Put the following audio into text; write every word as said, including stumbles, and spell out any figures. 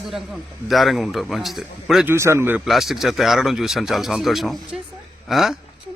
దూరంగా ఉంటాం. దారంగా ఉంటారు, మంచిది. ఇప్పుడే చూశాను, మీరు ప్లాస్టిక్ చెత్త ఏరడం చూశాను, చాలా సంతోషం. ఆ?